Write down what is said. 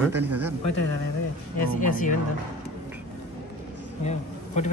45,000? 45,000 AC हो नि त यो।